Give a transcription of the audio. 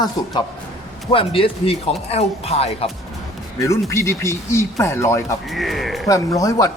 าสุดครับ ผู้แอมป์ DSP ของ Alpine ครับ ในรุ่น PDP E 800ครับ ผู้แอมป์100 วัตต์